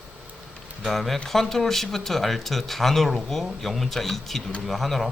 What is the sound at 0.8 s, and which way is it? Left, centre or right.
Speech, centre.